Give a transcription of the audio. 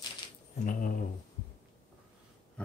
Oh no.